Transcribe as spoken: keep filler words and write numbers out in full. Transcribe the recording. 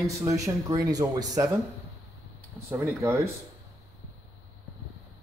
Solution, green is always seven. So in it goes.